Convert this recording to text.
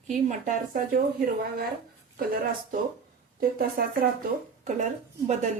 की मटारचा जो हिरवागार कलर असतो तो तसाच राहतो, कलर बदल.